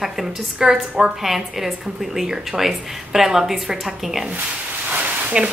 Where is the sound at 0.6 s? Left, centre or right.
Right.